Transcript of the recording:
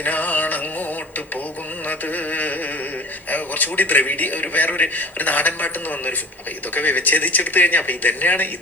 അങ്ങോട്ട് പോകുന്നത്. കുറച്ചുകൂടി ദ്രവിഡി ഒരു വേറൊരു നാടൻ പാട്ടെന്ന് വന്നൊരു. അപ്പൊ ഇതൊക്കെ വ്യവച്ഛേദിച്ചെടുത്തു കഴിഞ്ഞാൽ അപ്പൊ ഇതന്നെയാണ്.